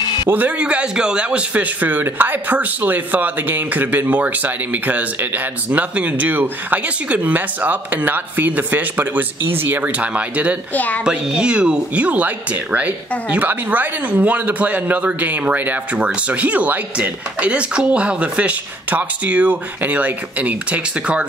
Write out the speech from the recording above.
Well, there you guys go. That was Fish Food. I personally thought the game could have been more exciting because it has nothing to do. I guess you could mess up and not feed the fish, but it was easy every time I did it. Yeah. But you liked it, right? Uh-huh. I mean, Ryden wanted to play another game right afterwards, so he liked it. It is cool how the fish talks to you and he takes the card.